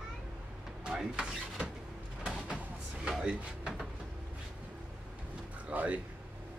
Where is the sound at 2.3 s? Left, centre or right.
Centre.